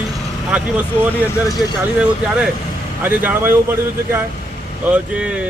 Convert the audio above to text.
આખી વસ્તુઓની અંદર જે ચાલી રહ્યું ત્યારે આજે જાણવા એવું પડ્યું છે કે જે.